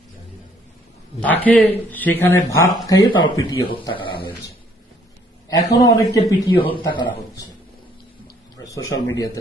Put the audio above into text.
তাকে সেখানে ভাত খাইয়ে তারপর পিটিয়ে হত্যা করা হয়েছে। এখনো অনেককে পিটিয়ে হত্যা করা হচ্ছে, সোশ্যাল মিডিয়াতে।